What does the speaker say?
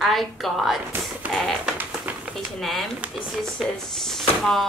I got at H&M. It's just a small